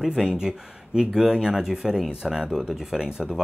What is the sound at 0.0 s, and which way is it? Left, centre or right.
Speech, centre.